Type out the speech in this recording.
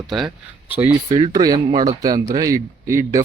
So ಈ filter ಏನು ಮಾಡುತ್ತೆ ಅಂದರೆ ಈ.